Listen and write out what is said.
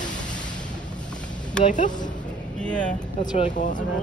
You like this? Yeah. That's really cool. And then